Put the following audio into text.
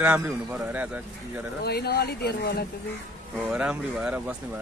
राम्री हुनु पर्यो अरे आज के गरेर। होइन, अलि धेर भयो होला त्यो चाहिँ। हो, राम्री भएर बस्ने भयो।